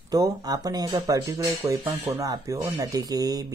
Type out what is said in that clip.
તો આપણને આગળ પર્ટિક્યુલર કોઈ પણ ખૂણો આપ્યો નથી કે એ.